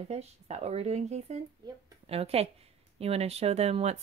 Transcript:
Fish? Is that what we're doing, Kaysen? Yep. Okay. You want to show them what's